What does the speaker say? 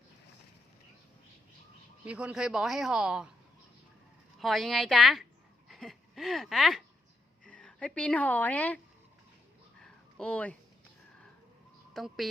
มีคนเคยบอกให้ห่อ ห่อยังไงจ๊ะ ฮะ ให้ปีนห่อเนี่ย โอ้ย ต้องปีน